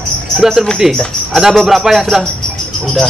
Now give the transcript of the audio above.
Sudah terbukti. Ada beberapa yang sudah. Udah.